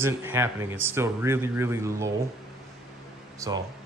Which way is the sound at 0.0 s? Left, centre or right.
Centre.